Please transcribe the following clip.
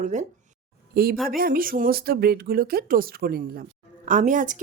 করবেন। এইভাবে আমি সমস্ত ব্রেডগুলোকে টোস্ট করে নিলাম। আমি আজকে।